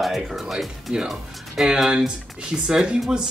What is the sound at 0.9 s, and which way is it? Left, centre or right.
Speech, centre.